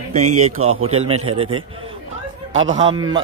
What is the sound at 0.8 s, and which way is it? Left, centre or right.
Speech, right.